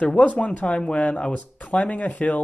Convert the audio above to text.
There was one time when I was climbing a hill.